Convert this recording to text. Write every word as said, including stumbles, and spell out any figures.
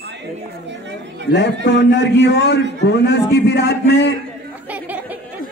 Left corner की ओर bonus की फिराक में।